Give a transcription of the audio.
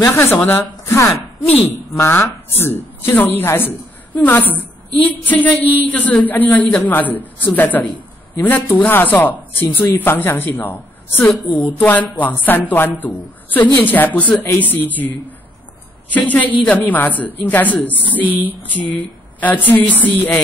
们要看什么呢？看密码子，先从一开始，密码子一圈圈一就是氨基酸一的密码子，是不是在这里？你们在读它的时候，请注意方向性哦，是5端往3端读，所以念起来不是 ACG。圈圈一的密码子应该是 GCA。